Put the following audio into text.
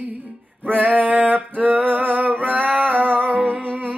Wrapped around.